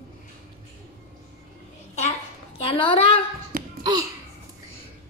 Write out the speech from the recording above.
E allora?